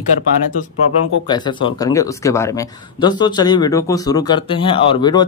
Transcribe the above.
कर पा रहे हैं, तो उस प्रॉब्लम को कैसे सॉल्व करेंगे उसके बारे में। दोस्तों चलिए वीडियो को शुरू करते हैं और वीडियो।